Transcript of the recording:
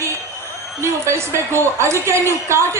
ನೀವು ಬೆಳೆಸಬೇಕು. ಅದಕ್ಕೆ ನೀವು ಕಾಟ.